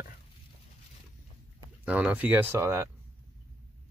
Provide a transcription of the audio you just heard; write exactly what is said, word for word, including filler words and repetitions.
I don't know if you guys saw that.